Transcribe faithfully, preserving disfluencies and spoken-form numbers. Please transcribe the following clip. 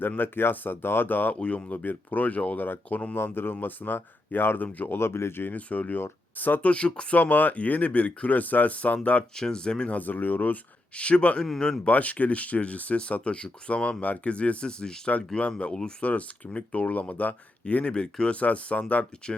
Kıyasla daha daha uyumlu bir proje olarak konumlandırılmasına yardımcı olabileceğini söylüyor. Satoshi Kusama, yeni bir küresel standart için zemin hazırlıyoruz. Shiba Inu'nun baş geliştiricisi Satoshi Kusama, merkeziyetsiz dijital güven ve uluslararası kimlik doğrulamada yeni bir küresel standart için